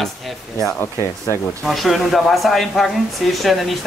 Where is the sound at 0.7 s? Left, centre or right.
Left.